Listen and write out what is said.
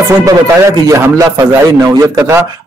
Phone पर बताया कि यह हमला फजाई नौयत का था।